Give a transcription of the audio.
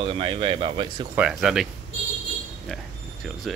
Cái máy về bảo vệ sức khỏe gia đình. Đấy, 1,5 triệu.